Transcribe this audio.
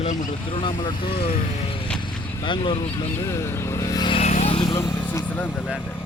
Kilometre Tiruvannamalai to Bangalore ரூட்லேருந்து ஒரு 2 kilometre டிஸ்டன்ஸில் இந்த லேண்டு.